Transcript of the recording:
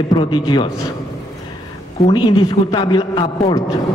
Prodigios, cu un indiscutabil aport.